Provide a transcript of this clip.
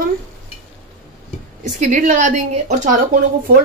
हम इसकी लिड लगा देंगे और चारों कोनों को फोल्ड।